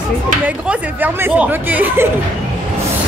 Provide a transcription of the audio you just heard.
Mais gros, c'est fermé, c'est bloqué.